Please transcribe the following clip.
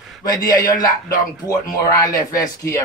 Weh day yuh lock down Portmore and left SK.